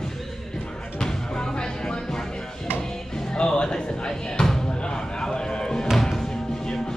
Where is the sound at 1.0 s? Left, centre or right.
Left.